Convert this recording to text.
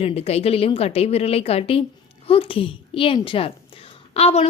இரண்டு கைகளிலும் கட்டை விரலை காட்டி ஓகே என்றாள். அவனும்.